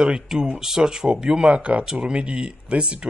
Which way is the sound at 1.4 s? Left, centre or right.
Right.